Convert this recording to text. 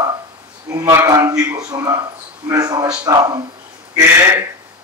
उमाकांत जी को सुना, मैं समझता हूँ कि।